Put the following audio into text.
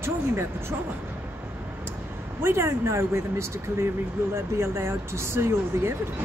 Talking about the trial, we don't know whether Mr. Collaery will be allowed to see all the evidence.